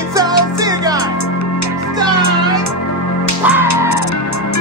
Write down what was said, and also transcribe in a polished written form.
So I'll see you guys next time.